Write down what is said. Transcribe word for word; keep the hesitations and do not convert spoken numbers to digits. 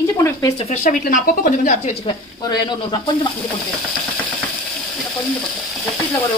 இஞ்சி பூண்டு பேஸ்ட் ஃப்ரெஷ்ஷாக வீட்டில் நான் அப்பப்போ கொஞ்சம் கொஞ்சம் அரைச்சி வச்சுக்குவேன். ஒரு நூறு நூறு கிராம் கொஞ்சமாக இஞ்சி பூண்டு பேஸ்ட் இதை கொஞ்சம் போட்டு ஜஸ்ட் இதில் ஒரு.